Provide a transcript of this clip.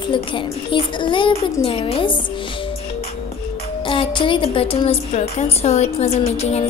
Look at him. He's a little bit nervous. Actually, the button was broken, so it wasn't making any